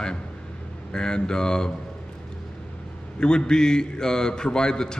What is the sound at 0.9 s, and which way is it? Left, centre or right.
Speech, centre.